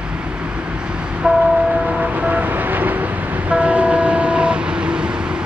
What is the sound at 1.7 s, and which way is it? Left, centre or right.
Vehicle, right.